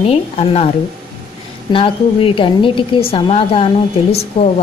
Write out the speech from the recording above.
అన్నారు. నాకు వీటన్నిటికీ సమాధానం తెలుసుకోవాలి.